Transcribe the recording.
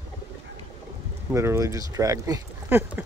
Literally just dragged me.